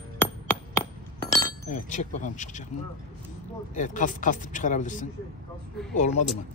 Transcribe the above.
Evet, çek bakalım çıkacak mı? Evet, kastıp çıkarabilirsin. Olmadı mı?